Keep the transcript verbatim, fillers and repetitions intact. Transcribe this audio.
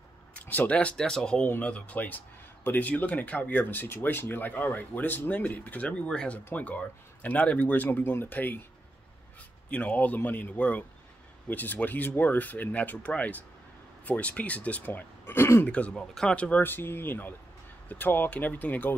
So that's, that's a whole nother place. But as you're looking at Kyrie Irving's situation, you're like, all right, well, it's limited because everywhere has a point guard, and not everywhere is gonna be willing to pay, you know, all the money in the world, which is what he's worth in natural price for his piece at this point, because of all the controversy and all the, the talk and everything that goes.